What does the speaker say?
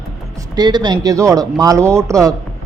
State बँकेजवळ मालवाहू truck.